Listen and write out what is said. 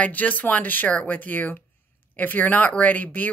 I just wanted to share it with you. If you're not ready, be